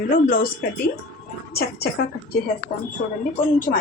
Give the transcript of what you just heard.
Blouse cutting చక్క చక్క cut చేసేస్తాను చూడండి. కొంచెం.